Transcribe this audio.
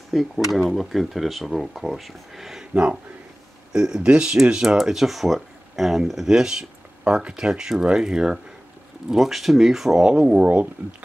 Think we're going to look into this a little closer. Now, this is it's a foot, and this architecture right here looks to me, for all the world,